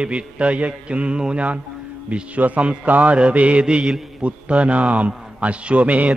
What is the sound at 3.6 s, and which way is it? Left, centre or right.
Mantra, centre.